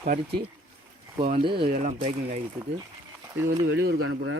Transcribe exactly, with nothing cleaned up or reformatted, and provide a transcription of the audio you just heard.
பறித்து இப்போ வந்து எல்லாம் பேக்கிங் ஆகிட்டு இருக்குது. இது வந்து வெளியூருக்கு அனுப்புகிறனால.